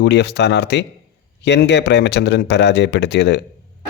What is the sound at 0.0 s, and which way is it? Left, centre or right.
Speech, left.